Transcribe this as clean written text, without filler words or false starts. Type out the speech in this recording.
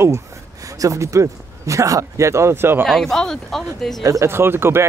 Oh, zelf die put. Ja, jij hebt altijd zelf aan. Ja, ik heb altijd deze jas Het grote colbert.